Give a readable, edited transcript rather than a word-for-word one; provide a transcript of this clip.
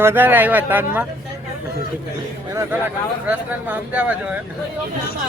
વધારે આવ્યા તાનમાં. એના થોડાક પર્સનલમાં સમજાવવા જોઈએ.